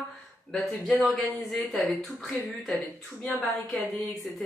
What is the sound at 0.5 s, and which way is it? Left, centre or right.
Speech, centre.